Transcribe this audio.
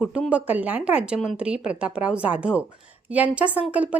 कुटुंब कल्याण राज्यमंत्री प्रतापराव जाधव यांच्या संकल्पनेतून.